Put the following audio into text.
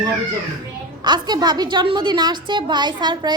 আজকে ভাবির জন্মদিন আসছে, ভাই সারপ্রাইজ।